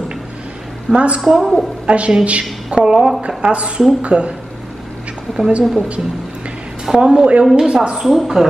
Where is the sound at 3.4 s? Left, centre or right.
Right.